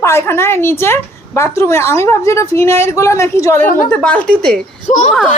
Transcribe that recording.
পায়খানায় নিচে বাথরুমে। আমি ভাবছি এটা ফিনাইল গোলা নাকি জলের মধ্যে বালতিতে।